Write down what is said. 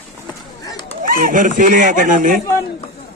ఎవరు ఫీల్ కాకండి.